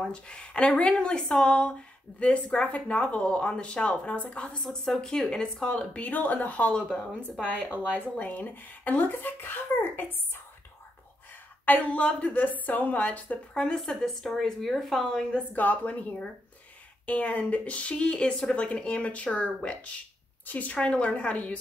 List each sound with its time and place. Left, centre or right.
0.1 s speech: left
4.9 s speech: centre
5.9 s speech: left
11.6 s speech: left
13.7 s a woman's voice: centre
15.0 s speech: centre
15.5 s speech: left
20.4 s speech: left
20.8 s speech: left